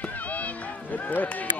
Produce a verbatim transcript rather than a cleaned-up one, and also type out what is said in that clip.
Good pitch.